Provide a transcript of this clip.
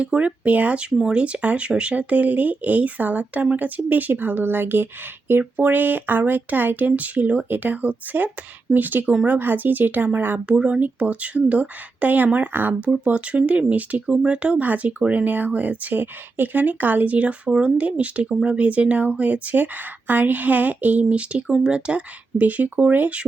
করে পেঁয়াজ, মরিচ আর সরষের তেল দিয়ে এই সালাদটা আমার কাছে বেশি ভালো লাগে। এরপরে আরও একটা আইটেম ছিল, এটা হচ্ছে মিষ্টি কুমড়া ভাজি, যেটা আমার আব্বুর অনেক পছন্দ। তাই আমার আব্বুর পছন্দের মিষ্টি কুমড়াটাও ভাজি করে নেওয়া হয়েছে। এখানে কালিজিরা ফোড়ন দিয়ে মিষ্টি কুমড়া ভেজে নেওয়া হয়েছে। আর হ্যাঁ, এই মিষ্টি কুমড়াটা বেশি করে।